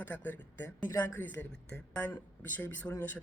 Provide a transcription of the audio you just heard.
Atakları bitti. Migren krizleri bitti. Ben bir sorun yaşadım.